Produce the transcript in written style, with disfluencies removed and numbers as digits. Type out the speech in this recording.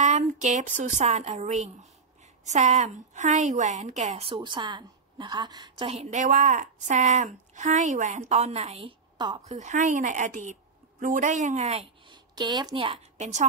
Sam gave Susan a ring. แซมให้แหวนแก่ซูซานนะคะ จะเห็นได้ว่าแซมให้แหวนตอนไหน ตอบคือให้ในอดีต รู้ได้ยังไง gave เนี่ยเป็นช่อง